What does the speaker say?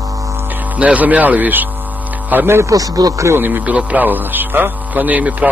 Ne znam ja li više. Ali meni posle bilo krivo, nije mi bilo pravo, znaš. A? Pa nije mi pravo.